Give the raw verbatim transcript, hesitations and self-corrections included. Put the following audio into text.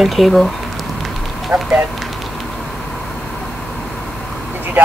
Table. I'm dead. Did you die?